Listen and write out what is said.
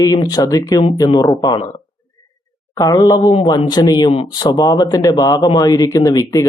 ചതിക്കും എന്നുറപ്പാണ്. കള്ളവും വഞ്ചനയും സ്വഭാവത്തിന്റെ ഭാഗമായിരിക്കുന്ന വ്യക്തികൾ.